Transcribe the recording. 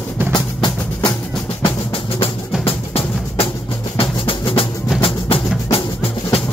(no speech)